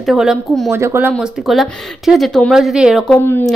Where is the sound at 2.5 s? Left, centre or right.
Centre.